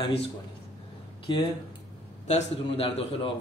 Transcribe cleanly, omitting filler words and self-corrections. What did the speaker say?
تمیز کنید که دستتون رو در داخل آب.